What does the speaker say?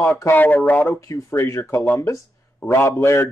Colorado, Q Frazier, Columbus. Rob Laird,